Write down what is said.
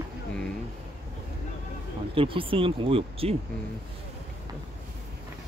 아, 1대1 풀 수 있는 방법이 없지.